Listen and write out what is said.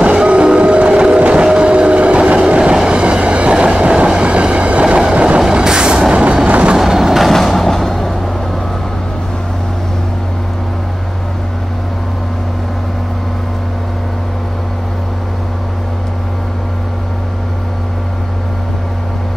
(no speech)